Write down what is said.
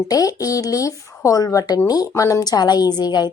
అంటే ఈ leaf whole బటన్ని మనం చాలా ఈజీగా.